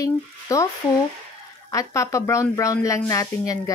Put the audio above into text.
Tofu at papa-brown-brown lang natin yan, guys.